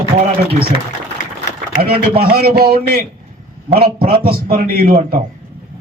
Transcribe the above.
పోరాటం చేశాడు. అటువంటి మహానుభావుణ్ణి మనం ప్రాతస్మరణీయులు అంటాం.